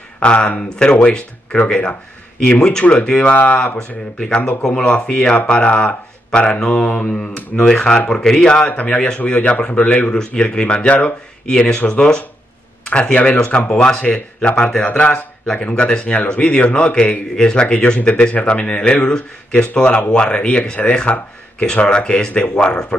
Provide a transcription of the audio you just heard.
and Zero Waste, creo que era. Y muy chulo, el tío iba pues explicando cómo lo hacía para no dejar porquería. También había subido ya, por ejemplo, el Elbrus y el Kilimanjaro, y en esos dos hacía ver los campos base, la parte de atrás, la que nunca te enseñan los vídeos, ¿no? Que es la que yo os intenté enseñar también en el Elbrus, que es toda la guarrería que se deja, que eso la verdad que es de guarros.